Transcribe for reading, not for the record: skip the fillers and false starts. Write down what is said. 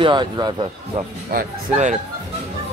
All right to drive her. So, all right, see you later.